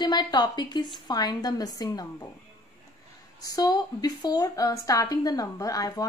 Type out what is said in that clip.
Today my topic is find the missing number. So before starting the number, I want